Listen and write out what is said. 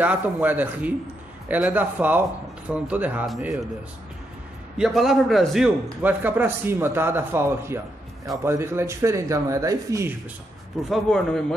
A moeda aqui, ela é da FAO, tô falando todo errado, meu Deus. E a palavra Brasil vai ficar para cima, tá? Da FAO aqui, ó. Ela pode ver que ela é diferente, ela não é da efígie, pessoal. Por favor, não me